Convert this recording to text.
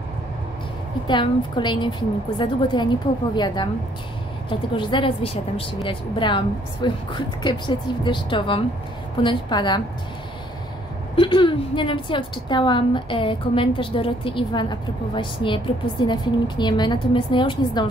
Witam w kolejnym filmiku. Za długo to ja nie poopowiadam, dlatego że zaraz wysiadam, już się widać, ubrałam swoją kurtkę przeciwdeszczową, ponoć pada. Mianowicie odczytałam komentarz Doroty Iwan a propos właśnie propozycji na filmik niemy, natomiast no ja już nie zdążę.